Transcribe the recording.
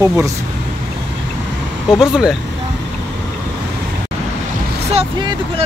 По-бързо. По-бързо ли е? Да. София и да го.